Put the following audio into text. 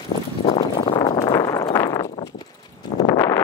(no speech)